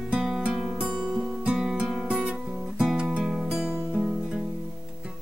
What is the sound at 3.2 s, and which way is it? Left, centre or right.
Music, centre.